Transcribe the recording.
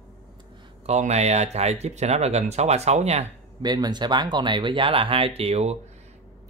Con này chạy chip Snapdragon 636 nha. Bên mình sẽ bán con này với giá là 2 triệu.